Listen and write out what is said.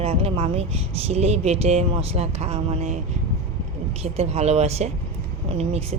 রাখলে মামি শিলেই বেটে মশলা মানে খেতে ভালোবাসে, উনি মিক্সি।